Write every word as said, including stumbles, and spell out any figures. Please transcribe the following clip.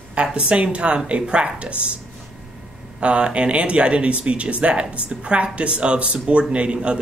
At the same time, a practice. Uh, and anti-identity speech is that. It's the practice of subordinating other.